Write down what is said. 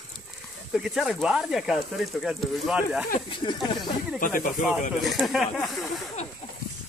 Perché c'era guardia, cazzo, ho detto, cazzo, guardia. È incredibile che Infatti per quello che l'abbiamo aspettato.